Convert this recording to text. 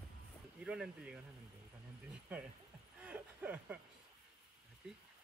이런 핸들링을 하는데, 이런 핸들링을. 어디?